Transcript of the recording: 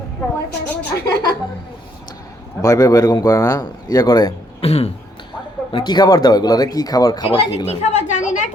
ভয় পাইবো না। ভয় পাইবো এরকম করে না, ইয়ে করে। মানে কি খাবার দাও এগুলারে? কি খাবার খাবার কি এগুলা? কি খাবার জানি না।